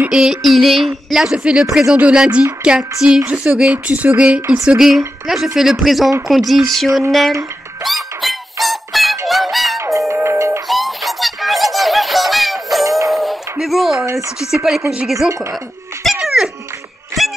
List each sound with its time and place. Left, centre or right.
0.1 s speech: centre
2.0 s child singing: centre
3.3 s speech: centre
4.7 s speech: centre
7.8 s music: centre
9.8 s music: right
10.7 s music: centre
13.1 s a sound: centre
14.5 s speech: centre
16.0 s dog: centre
17.2 s a sound: centre